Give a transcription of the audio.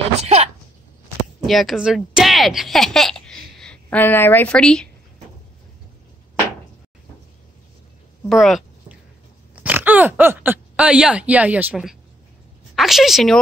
Yeah, because they're dead. Am I right, Freddy? Bruh. Yeah, yes. Actually, Senor.